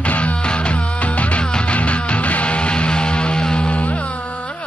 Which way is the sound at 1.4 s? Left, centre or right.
Left.